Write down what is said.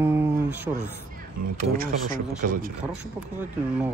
Ну, еще раз. Ну, это очень хороший показатель. Хороший показатель, но.